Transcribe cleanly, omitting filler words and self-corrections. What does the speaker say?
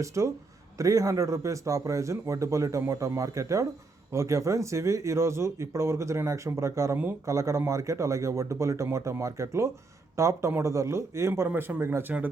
To 300 rupees top price in Vaddipalli tomato market yard. Okay friends, ఇవి ఈరోజు ఇప్పటివరకు జరిగిన ఆక్షన్ ప్రకారము కలకడ మార్కెట్ అలాగే వడ్డిపల్లి టమోటా మార్కెట్లో టాప్ టమోటా ధరలు. ఈ ఇన్ఫర్మేషన్ మీకు నచ్చినట్టు.